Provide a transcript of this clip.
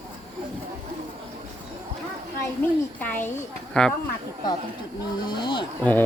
ถ้าใครไม่มีไกด์ ครับ ต้องมาติดต่อตรงจุดนี้ โอ้